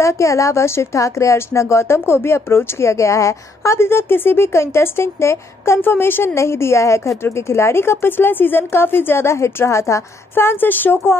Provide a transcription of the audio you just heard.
के अलावा शिव ठाकरे, अर्चना गौतम को भी अप्रोच किया गया है। अभी तक किसी भी कंटेस्टेंट ने कंफर्मेशन नहीं दिया है। खतरों के खिलाड़ी का पिछला सीजन काफी ज्यादा हिट रहा था। फैंस इस शो को